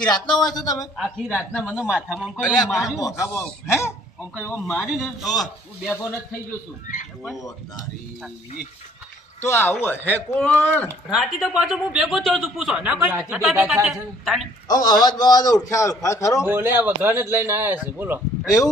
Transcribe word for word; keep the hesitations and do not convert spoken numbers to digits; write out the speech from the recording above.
રાતના હોય છો તમે? આખી રાતના મને માથામાં આમ કોઈ અલ્યા, પણ માર્યું, બોખા બોખ. હે? આમ કોઈ આમ માર્યું ને, ઓવે. હું બે ફોન જ થઈ ગયો છું. ઓ તારી, તો આવું હે કોણ? રાતે તો પાછો હું ભેગો થયો છું, પૂછો ના કોઈ નતા રાતે ભેગા થયા ભેગા થયા? તાને. આમ અવાજ બવાજ ઉઠ્યા ઉઠા ખરો? બોલ્યા વગર જ લઈને આયા છે, બોલો. એવું.